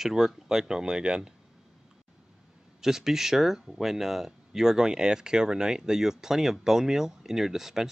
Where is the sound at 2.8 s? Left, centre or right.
Centre.